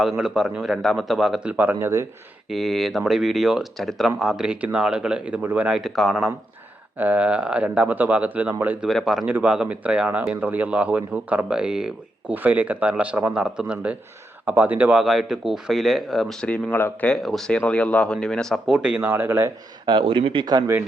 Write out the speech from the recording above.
ഭാഗങ്ങൾ പറഞ്ഞു. രണ്ടാമത്തെ ഭാഗത്തിൽ പറഞ്ഞത് ഈ നമ്മുടെ ഈ വീഡിയോ ചരിത്രം ആഗ്രഹിക്കുന്ന ആളുകൾ ഇത് മുഴുവനായിട്ട് കാണണം. രണ്ടാമത്തെ ഭാഗത്തിൽ നമ്മൾ ഇതുവരെ പറഞ്ഞൊരു ഭാഗം ഇത്രയാണ്. ഹുസൈൻ റളിയല്ലാഹു അൻഹു ഈ കൂഫയിലേക്ക് എത്താനുള്ള ശ്രമം നടത്തുന്നുണ്ട്. അപ്പോൾ അതിന്റെ ഭാഗമായിട്ട് കൂഫയിലെ മുസ്ലിമുകളൊക്കെ ഹുസൈൻ റളിയല്ലാഹു അൻഹുവിനെ സപ്പോർട്ട് ചെയ്യുന്ന ആളുകളെ ഒരുമിപ്പിക്കാൻ വേണ്ടി.